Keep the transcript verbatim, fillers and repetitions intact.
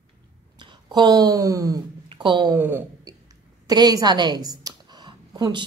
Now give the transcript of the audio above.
Com, com três anéis, com